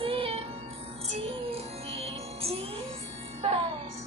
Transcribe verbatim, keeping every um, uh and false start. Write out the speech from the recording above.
D V D.